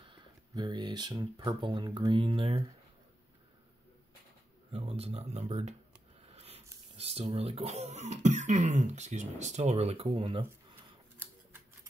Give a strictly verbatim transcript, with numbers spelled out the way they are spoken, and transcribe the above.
Variation, purple and green there. That one's not numbered. It's still really cool. Excuse me. Still a really cool one though.